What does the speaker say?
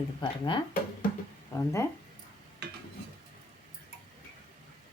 இது பாருங்கள் வந்து.